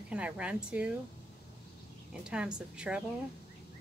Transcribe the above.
Can I run to in times of trouble?